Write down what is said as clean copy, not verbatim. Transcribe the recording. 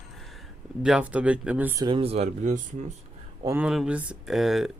Bir hafta bekleme süremiz var biliyorsunuz. Onları biz